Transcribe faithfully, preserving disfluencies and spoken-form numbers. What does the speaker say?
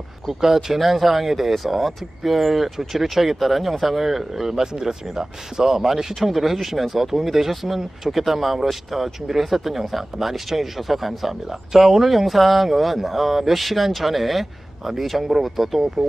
국가 재난 상황에 대해서 특별 조치를 취하겠다라는 영상을 말씀드렸습니다. 그래서 많이 시청들을 해주시면서 도움이 되셨으면 좋겠다는 마음으로 시, 어, 준비를 했었던 영상 많이 시청해 주셔서 감사합니다. 자, 오늘 영상은 어, 몇 시간 전에 미 정부로부터 또